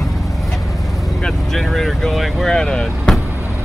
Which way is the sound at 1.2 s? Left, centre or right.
Centre.